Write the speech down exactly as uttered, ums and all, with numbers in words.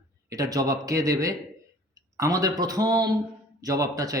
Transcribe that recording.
এটার জবাব কে দেবে? আমাদের প্রথম জবাবটা চাই।